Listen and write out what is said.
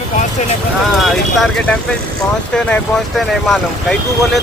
पहुंचते नहीं। हाँ, इफ्तार के टाइम पे पहुंचते नहीं पहुंचते नहीं मालूम। कहीं को बोले।